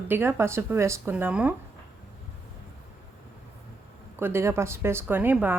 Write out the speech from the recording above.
కొద్దిగా పసుపు వేసుకుందాము. కొద్దిగా పసుపు వేసుకొని బాగా.